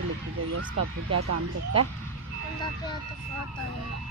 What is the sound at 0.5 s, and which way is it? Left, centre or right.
Speech, right.